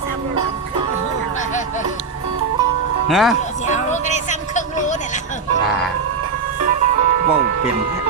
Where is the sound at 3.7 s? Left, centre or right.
Left.